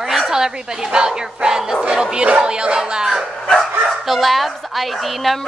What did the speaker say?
We're going to tell everybody about your friend, this little beautiful yellow lab. The lab's ID number.